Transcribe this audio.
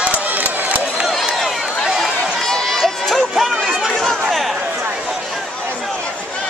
It's two penalties. What are you looking at?